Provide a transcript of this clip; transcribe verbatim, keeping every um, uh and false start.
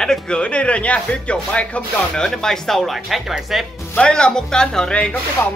Đã được gửi đi rồi nha. Phim chuột bay không còn nữa nên bay sâu loại khác cho bạn xem. Đây là một tên thợ rèn có cái vòng.